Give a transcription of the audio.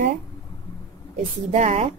है, ये सीधा है।